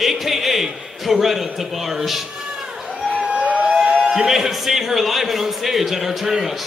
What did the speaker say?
AKA Coretta DeBarge. You may have seen her live and on stage at our turnabout.